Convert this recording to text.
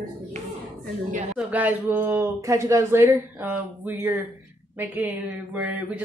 Yeah. So guys, we'll catch you guys later. We just.